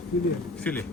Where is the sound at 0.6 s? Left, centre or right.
Centre.